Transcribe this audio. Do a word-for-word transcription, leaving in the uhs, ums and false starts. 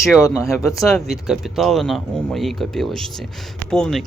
Ще одна Г Б Ц відкапіталена у моїй копілочці. Повний.